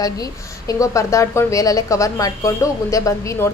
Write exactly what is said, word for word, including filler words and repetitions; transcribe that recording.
ಹಾಗಾಗಿ ಹೆಂಗೋ ಪರದಾಡ್ಕೊಂಡು ವೇಲಲ್ಲೇ ಕವರ್ ಮಾಡಿಕೊಂಡು ಮುಂದೆ ಬಂದ್ವಿ. ನೋಡಿ.